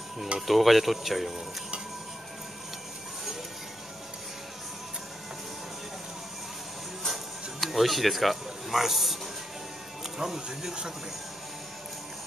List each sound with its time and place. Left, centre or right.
0.5 s speech: centre
7.6 s a man's voice: centre
10.1 s speech: centre